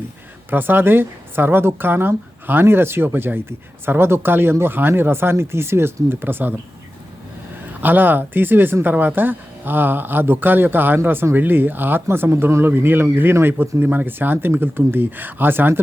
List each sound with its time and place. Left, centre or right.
0.5 s a woman's voice: right
7.8 s speech: right